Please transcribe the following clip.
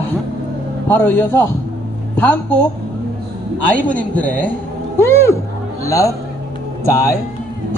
바로 이어서 다음 곡 아이브님들의 Love Dive.